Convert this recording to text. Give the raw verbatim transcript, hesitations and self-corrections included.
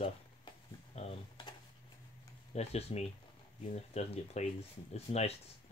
Stuff. Um, that's just me. Even if it doesn't get played, it's, it's nice.